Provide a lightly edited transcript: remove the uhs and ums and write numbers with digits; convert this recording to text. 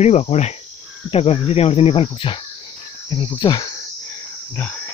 भएकोबाट उता गयो भने चाहिँ त्यहाँबाट चाहिँ नेपाल पुग्छ, नेपाल पुग्छ। अन्त।